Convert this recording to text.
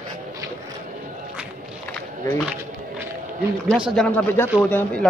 Ini biasa jangan sampai jatuh, jangan sampai hilang.